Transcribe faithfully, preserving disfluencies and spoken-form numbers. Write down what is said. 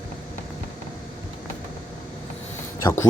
자, 구.